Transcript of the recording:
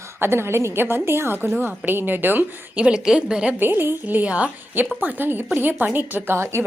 அதனால நீங்க வந்தே ஆகணும் அப்படின்னதும் இவளுக்கு வேற வேலையே இல்லையா, எப்ப பார்த்தாலும் இப்படியே பண்ணிட்டு இருக்கா.